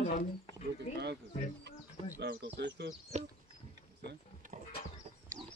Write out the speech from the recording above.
שלוק אחד, שלב, אתה רוצה לשתות? רוצה?